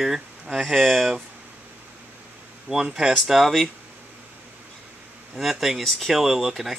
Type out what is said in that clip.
Here I have one Pastave, and that thing is killer looking. I